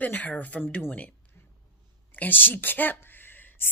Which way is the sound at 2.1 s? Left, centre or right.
Left.